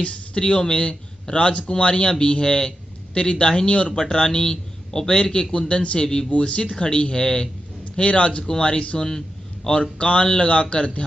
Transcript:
स्त्रियों में राजकुमारियां भी है। तेरी दाहिनी और पटरानी ओपेर के कुंदन से विभूषित खड़ी है। हे राजकुमारी, सुन और कान लगाकर ध्यान।